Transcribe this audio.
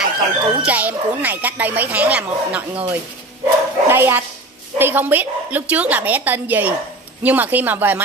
Cầu cứu cho em cuốn này cách đây mấy tháng là một mọi người. Đây Ti không biết lúc trước là bé tên gì, nhưng mà khi mà về.